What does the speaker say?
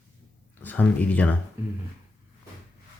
3, 1이잖아.